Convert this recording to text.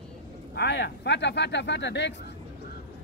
Haya, fata fata fata, next.